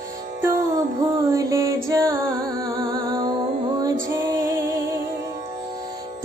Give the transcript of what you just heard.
तो भूल जाओ मुझे।